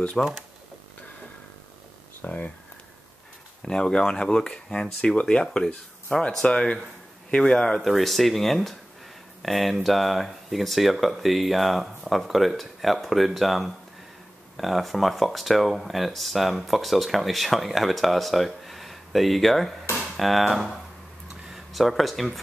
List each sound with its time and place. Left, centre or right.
0.2 s speech: centre
2.2 s speech: left
3.6 s speech: centre
7.8 s speech: centre
21.7 s speech: centre